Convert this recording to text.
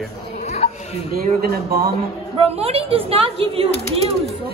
Today we're gonna bomb. Promoting does not give you views.